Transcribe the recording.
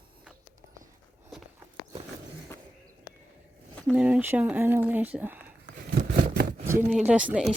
Meron siyang ano guys, tsinelas na.